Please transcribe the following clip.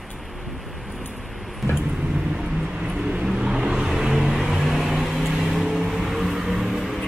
(no speech)